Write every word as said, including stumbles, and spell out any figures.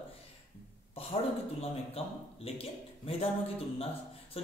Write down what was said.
पहाड़ों की तुलना में कम, लेकिन मैदानों की तुलना।